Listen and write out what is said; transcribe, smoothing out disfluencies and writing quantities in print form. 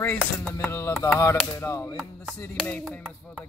Raised in the middle of the heart of it all, in the city made famous for the